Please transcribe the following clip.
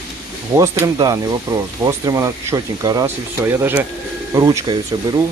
Гострим, да, не вопрос. Гострим вона чотенько, раз і все. Я даже ручкою все беру.